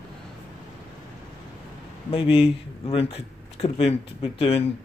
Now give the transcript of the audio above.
Maybe the room could have been doing